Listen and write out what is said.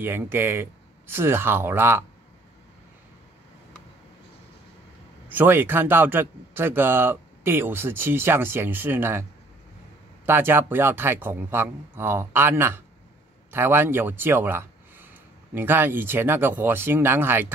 炎给治好了。所以看到这个第57项显示呢，大家不要太恐慌哦，安呐，台湾有救了。你看以前那个火星男孩。